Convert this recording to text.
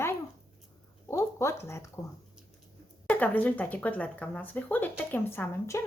У котлетку. Така в результаті котлетка в нас виходить таким самим чином.